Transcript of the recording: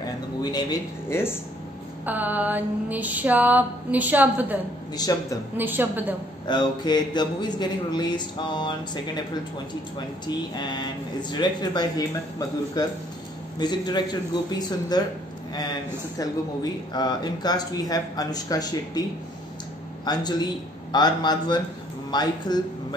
And the movie name it is Nishabdam. Nishabdam. Nishabdam. Okay, the movie is getting released on 2nd April 2020 and it's directed by Hemant Madhukar, music director Gopi Sundar, and it's a Telugu movie. In cast we have Anushka Shetty, Anjali R. Madhavan, Michael.